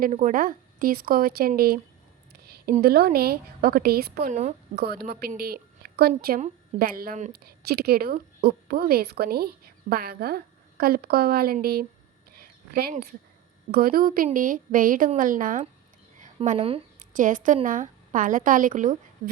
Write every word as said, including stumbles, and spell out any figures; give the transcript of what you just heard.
కూడా తీసుకోవచ్చండి. ఇందులోనే ఒక టీ స్పూను గోధుమ పిండి, కొంచెం బెల్లం, చిటికెడు ఉప్పు వేసుకొని బాగా కలుపుకోవాలండి. ఫ్రెండ్స్, గోధుమ పిండి వేయడం వలన మనం చేస్తున్న పాల తాలికలు.